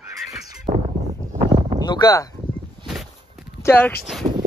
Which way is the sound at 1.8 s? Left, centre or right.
Centre.